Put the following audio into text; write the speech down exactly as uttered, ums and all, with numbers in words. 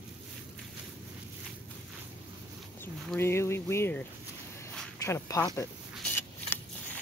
It's really weird. I'm trying to pop it.